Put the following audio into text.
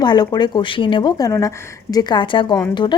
ভালো করে কষিয়ে নেব, কেননা যে কাঁচা গন্ধটা।